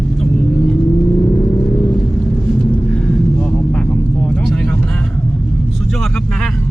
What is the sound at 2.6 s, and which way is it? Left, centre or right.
Vehicle, left.